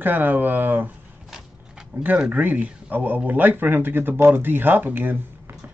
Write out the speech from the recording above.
Kind of greedy. I would like for him to get the ball to D-Hop again.